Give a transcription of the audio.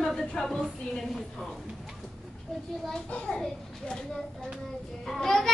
Of the troubles seen in his home. Would you like to join us on our journey?